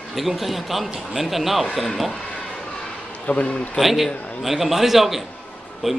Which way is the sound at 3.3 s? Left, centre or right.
Left.